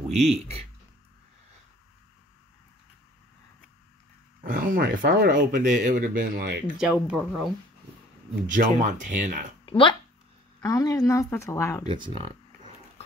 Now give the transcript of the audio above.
Weak. Oh my! If I would have opened it, it would have been like Joe Burrow. Joe Montana. What? I don't even know if that's allowed. It's not.